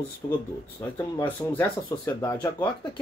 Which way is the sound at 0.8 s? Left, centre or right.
Centre.